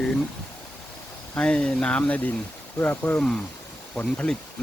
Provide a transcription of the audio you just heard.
น ให้น้ำในดินเพื่อเพิ่มผลผลิต